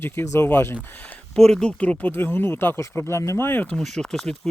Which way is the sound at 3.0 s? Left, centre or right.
Left.